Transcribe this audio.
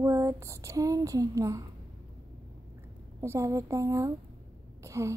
World's changing now. Is everything okay?